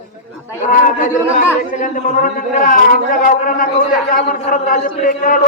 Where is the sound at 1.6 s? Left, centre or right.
Left.